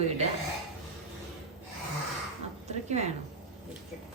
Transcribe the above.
ഇടുക. അത്രയ്ക്ക് വേണം.